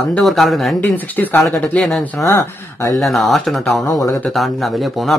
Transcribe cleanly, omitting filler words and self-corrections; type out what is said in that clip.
அந்த ஒரு காலகட்டம் 1960s காலகட்டத்திலேயே என்ன இருந்துச்சுன்னா, இல்ல நான் ஆஸ்ட்ரோனட் ஆகணும், உலகத்தை தாண்டி நான் வெளியே போகணும்.